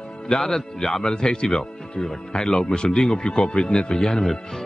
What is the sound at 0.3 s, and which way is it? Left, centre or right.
A man's voice, centre.